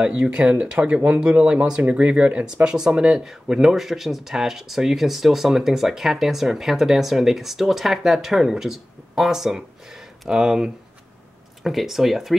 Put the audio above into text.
You can target one Lunalight monster in your graveyard and special summon it with no restrictions attached, so you can still summon things like Cat Dancer and Panther Dancer, and they can still attack that turn, which is awesome. Okay, so yeah, 3